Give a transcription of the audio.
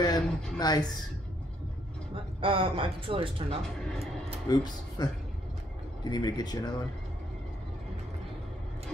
Nice. What? My controller's turned off. Oops. Do you need me to get you another one?